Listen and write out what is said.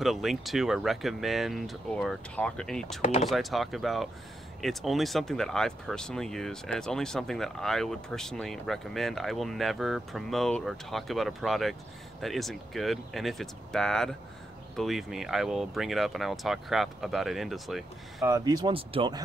Put a link to or recommend or talk any tools I talk about. It's only something that I've personally used, and it's only something that I would personally recommend. I will never promote or talk about a product that isn't good, and if it's bad, believe me, I will bring it up and I will talk crap about it endlessly. These ones don't